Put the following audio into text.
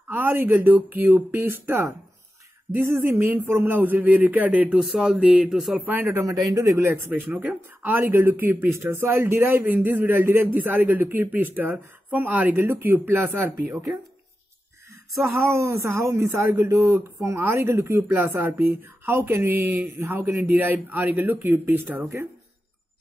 R equal to QP star. This is the main formula which will be required to solve finite automata into regular expression. Okay, R equal to QP star. So I'll derive in this video, I'll derive this R equal to QP star from R equal to Q plus RP. Okay, so how means R equal to, from R equal to Q plus RP, how can we derive R equal to QP star? Okay.